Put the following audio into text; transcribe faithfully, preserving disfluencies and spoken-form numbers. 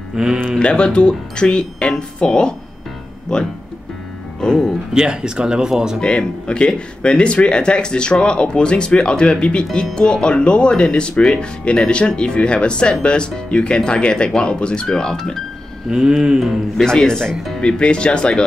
Mm. Level two, three, and four. What? Oh. Yeah, he's got level four also. Damn. Okay. When this spirit attacks, destroy one opposing spirit ultimate B P equal or lower than this spirit. In addition, if you have a set burst, you can target attack one opposing spirit ultimate. Mm. Basically, it's replaced just like a